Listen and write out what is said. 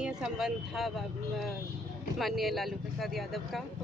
संबंध था माननीय लालू प्रसाद यादव का।